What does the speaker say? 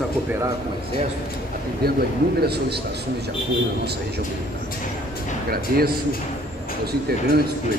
A cooperar com o Exército, atendendo a inúmeras solicitações de apoio da nossa região militar. Agradeço aos integrantes do